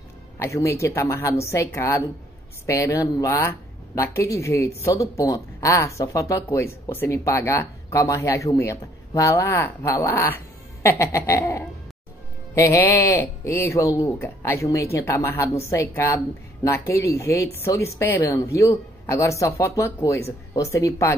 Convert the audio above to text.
A jumentinha tá amarrada no cercado, esperando lá, daquele jeito, só do ponto. Ah, só falta uma coisa, você me pagar com amarrei a jumenta. Vá lá, vá lá. É, ei, João Luca, a jumentinha tá amarrada no cercado, naquele jeito, só lhe esperando, viu? Agora só falta uma coisa, você me pagar.